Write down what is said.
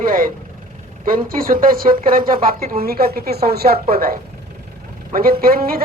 आहेत, त्यांची सुद्धा शेतकऱ्यांच्या बाबतीत भूमिका किती संशयास्पद आहे. म्हणजे त्यांनी.